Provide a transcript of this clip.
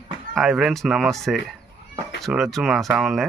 Hi friends, నమస్తే. చూడొచ్చు మా సామాన్లే.